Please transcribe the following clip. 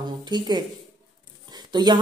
हूँ, ठीक है। तो यहाँ।